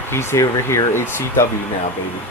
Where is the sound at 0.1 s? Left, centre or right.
Left.